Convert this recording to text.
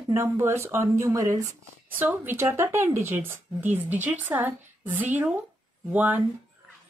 Numbers or numerals. So which are the 10 digits? These digits are 0, 1,